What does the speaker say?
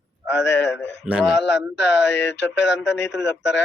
అదే అదే. నాన్న. వాళ్ళంతా చెప్పేదంతా నీతులు చెప్తారు.